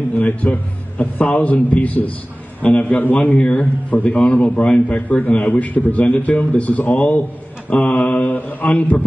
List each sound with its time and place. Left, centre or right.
0.2 s a man's voice: left
3.3 s a man's voice: centre
3.9 s a man's voice: left